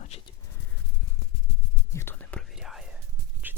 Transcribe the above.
Значить, ніхто не провіряє, чи